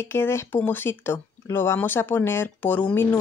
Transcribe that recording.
Quede espumosito. Lo vamos a poner por un minuto.